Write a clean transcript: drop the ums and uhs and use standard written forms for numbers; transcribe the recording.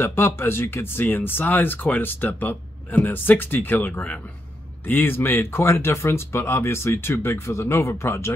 Step up, as you can see in size, quite a step up, and they're 60 kilogram. These made quite a difference, but obviously too big for the Nova project.